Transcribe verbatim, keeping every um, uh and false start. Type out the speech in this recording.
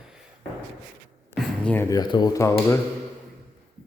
Yenə də yataq otağıdır.